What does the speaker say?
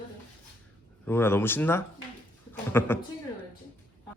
로운아 너무 신나? 잠깐만, 뭐 챙기려고 그랬지?